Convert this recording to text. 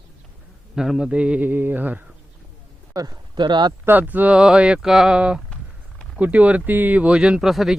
नर्मदे हर. तर आत्ताच एका कुटीवरती भोजन प्रसादी.